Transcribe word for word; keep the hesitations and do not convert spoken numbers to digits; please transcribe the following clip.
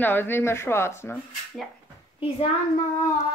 Genau, ist nicht mehr schwarz, ne? Ja. Die sahen mal.